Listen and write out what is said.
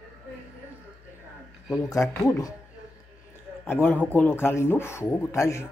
Colocar tudo. Agora eu vou colocar ali no fogo, tá, gente?